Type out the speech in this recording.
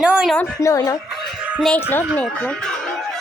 Ne oynuyorsun? Ne oynuyorsun? Ne ekliyorsun? Ne ekliyorsun?